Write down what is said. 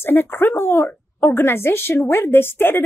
In a criminal organization where they stated.